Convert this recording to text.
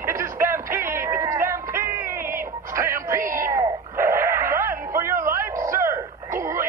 It's a stampede! Stampede! Stampede? Run for your life, sir!